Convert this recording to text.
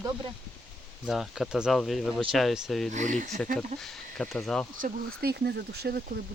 Добре. Да, катазал, вибачаюся, відволікся катазал. Щоб глисти їх не задушили, коли.